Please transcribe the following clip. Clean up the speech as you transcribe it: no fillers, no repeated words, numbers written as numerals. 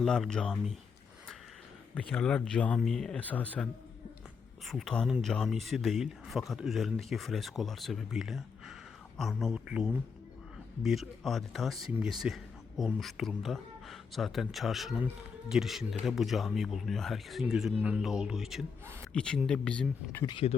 Camii. Bekarlar Camii esasen sultanın Camisi değil, fakat üzerindeki freskolar sebebiyle Arnavutluğun bir adeta simgesi olmuş durumda. Zaten çarşının girişinde de bu cami bulunuyor. Herkesin gözünün önünde olduğu için. İçinde bizim Türkiye'de